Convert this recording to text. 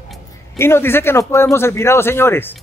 Y nos dice que no podemos servir a dos señores.